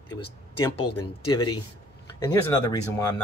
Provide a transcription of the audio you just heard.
It was dimpled and divotty. And here's another reason why I'm